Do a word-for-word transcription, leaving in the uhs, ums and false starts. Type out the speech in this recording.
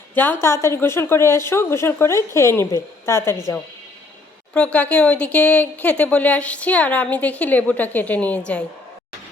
যাও তাড়াতাড়ি গোসল করে এসো, গোসল করে খেয়ে নিবে, তাড়াতাড়ি যাও। প্রজ্ঞাকে ওইদিকে খেতে বলে আসছি, আর আমি দেখি লেবুটা কেটে নিয়ে যাই।